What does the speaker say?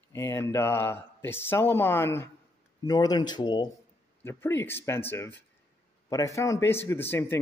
And they sell them on Northern Tool. They're pretty expensive, but I found basically the same thing.